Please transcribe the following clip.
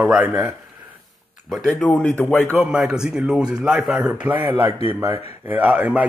Right now. But they do need to wake up, man, because he can lose his life out here playing like this, man. And my